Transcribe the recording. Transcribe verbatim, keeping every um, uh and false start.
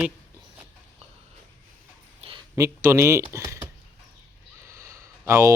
Mix ตัวนี้ เอา